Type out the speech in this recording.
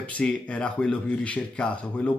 Pepsi era quello più ricercato, quello.